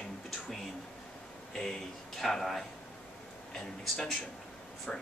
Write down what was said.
Between a cat eye and an extension, for